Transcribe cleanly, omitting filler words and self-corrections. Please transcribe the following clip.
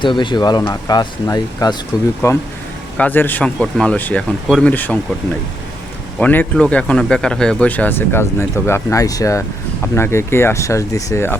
বেশি ভালো না, কাজ নাই, কাজ খুবই কম, কাজের সংকট মালয়েশিয়া এখন, কর্মীর সংকট নাই। অনেক লোক এখনও বেকার হয়ে বসে আছে, কাজ নাই। তবে আপনি আইসা আপনাকে কে আশ্বাস দিছে?